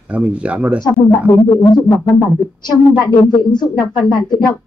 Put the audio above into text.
Mình dán vào đây. Chào mừng bạn đến với ứng dụng đọc văn bản tự. Chào mừng bạn đến với ứng dụng đọc văn bản tự động.